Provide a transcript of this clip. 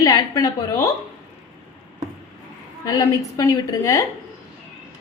Add பண்ண போகிறோம். நல்லா மிக்ஸ் பண்ணி விட்டுருங்க.